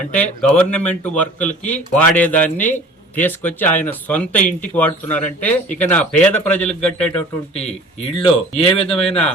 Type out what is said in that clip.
అంటే గవర్నమెంట్ వర్కులకి వాడేదాన్ని తీసుకొచ్చి ఆయన సొంత ఇంటికి వాడుతున్నారంటే ఇక నా పేద ప్రజలకు కట్టేటటువంటి ఇళ్ళు ఏ విధమైన